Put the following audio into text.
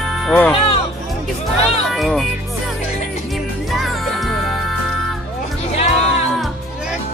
Oh. Oh.